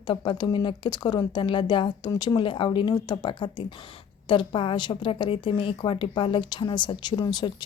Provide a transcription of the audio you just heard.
उत्तप्पा तुम्ही नक्कीच करून त्यांना द्या, तुमची मुले आवडीने उत्तप्पा खातील. तर पहा, अशा प्रकारे इथे मी एक वाटी पालक छान असा चिरून स्वच्छ.